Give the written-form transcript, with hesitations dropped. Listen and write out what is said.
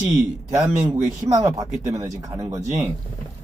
대한민국의 희망을 봤기 때문에 지금 가는 거지.